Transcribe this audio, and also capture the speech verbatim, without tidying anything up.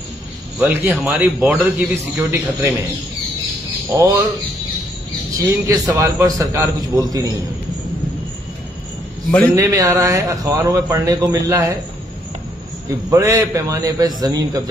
बल्कि हमारी बॉर्डर की भी सिक्योरिटी खतरे में है। और चीन के सवाल पर सरकार कुछ बोलती नहीं है। सुनने में आ रहा है, अखबारों में पढ़ने को मिल रहा है कि बड़े पैमाने पर जमीन कब्जा।